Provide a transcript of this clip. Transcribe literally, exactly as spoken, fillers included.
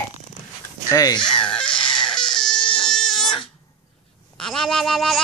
Hey.